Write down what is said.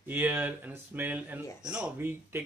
Ear and smell, and you know, we take.